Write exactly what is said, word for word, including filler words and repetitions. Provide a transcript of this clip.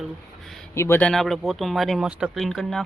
એ બધાને આપણે પોતું મારી મસ્ત ક્લીન કરી નાખ.